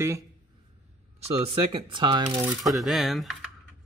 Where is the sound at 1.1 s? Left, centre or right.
Right.